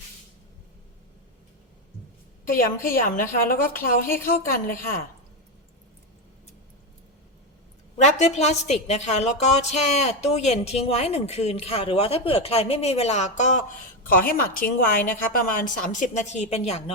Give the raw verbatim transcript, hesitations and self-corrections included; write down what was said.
ขยำขยำนะคะ แล้วก็เคล้าให้เข้ากันเลยค่ะ wrap ด้วยพลาสติกนะคะ แล้วก็แช่ตู้เย็นทิ้งไว้หนึ่งคืนค่ะ หรือว่าถ้าเผื่อใครไม่มีเวลาก็ขอให้หมักทิ้งไว้นะคะ ประมาณ สามสิบ นาทีเป็นอย่างน้อย